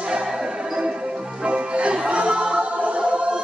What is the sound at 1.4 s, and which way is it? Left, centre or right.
Music, right.